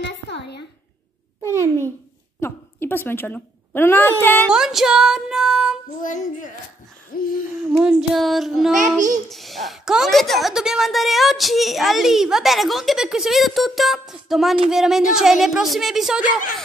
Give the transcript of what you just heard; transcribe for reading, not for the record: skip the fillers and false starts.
Una storia? Per me. No, il prossimo giorno. Buonanotte. Buongiorno. Buongiorno. Buongiorno. Baby. Comunque dobbiamo andare oggi lì. Va bene, comunque per questo video è tutto. Domani veramente c'è nel prossimo episodio.